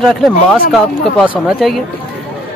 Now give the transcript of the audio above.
रख लें, मास्क आपके पास होना चाहिए।